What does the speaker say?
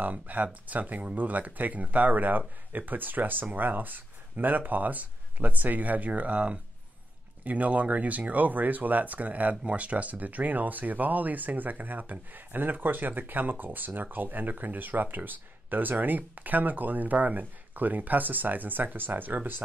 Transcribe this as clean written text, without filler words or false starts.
have something removed, like taking the thyroid out, it puts stress somewhere else. Menopause, let's say you had your, you're no longer using your ovaries, well, that's going to add more stress to the adrenal. So you have all these things that can happen. And then, of course, you have the chemicals, and they're called endocrine disruptors. Those are any chemical in the environment, including pesticides, insecticides, herbicides.